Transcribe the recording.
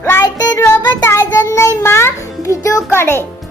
লাইটের লোভে, তাই জন্যই মা ভিডিও করে।